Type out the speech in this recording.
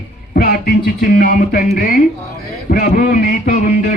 ప్రార్థించుచున్నాము తండ్రి. ప్రభు మీతో ఉందురు.